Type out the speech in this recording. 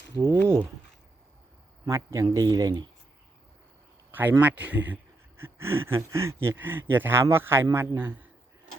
โอ้ มัดอย่างดีเลยนี่ ใครมัด อย่าถามว่าใครมัดนะ